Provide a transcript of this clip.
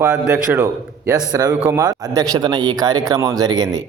ఉపాధ్యక్షుడు ఎస్ రవికుమార్ అధ్యక్షతన ఈ కార్యక్రమం జరిగింది.